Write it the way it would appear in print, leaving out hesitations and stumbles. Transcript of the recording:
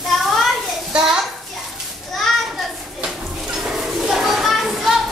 Здоровья, счастья, радости, чтобы у вас все.